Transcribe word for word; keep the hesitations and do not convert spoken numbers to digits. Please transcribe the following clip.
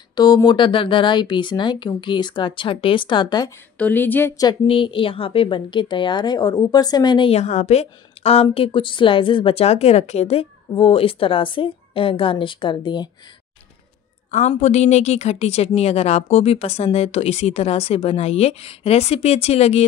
तो मोटा दरदरा ही पीसना है क्योंकि इसका अच्छा टेस्ट आता है। तो लीजिए, चटनी यहाँ पे बनके तैयार है। और ऊपर से मैंने यहाँ पे आम के कुछ स्लाइसेस बचा के रखे थे, वो इस तरह से गार्निश कर दिए। आम पुदीने की खट्टी चटनी अगर आपको भी पसंद है तो इसी तरह से बनाइए। रेसिपी अच्छी लगी।